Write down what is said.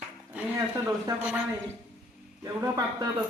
आणि असं डोशाप्रमाणे एवढं पातळ.